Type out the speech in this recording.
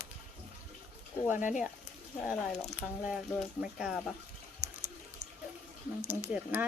กลัวนะเนี่ยไม่อะไรหรอกครั้งแรกด้วยไม่กล้าปะ มันคงเจ็บหน้า